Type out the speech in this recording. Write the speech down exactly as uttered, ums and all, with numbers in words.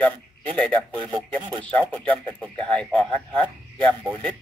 Tỷ lệ đạt mười một chấm mười sáu phần trăm thành phần K hai O H H gam mỗi lít.